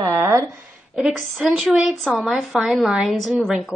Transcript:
It accentuates all my fine lines and wrinkles.